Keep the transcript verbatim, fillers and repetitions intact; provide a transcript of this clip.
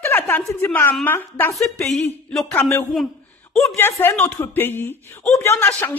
Que la tantine dit, maman, dans ce pays, le Cameroun, ou bien c'est un autre pays, ou bien on a changé.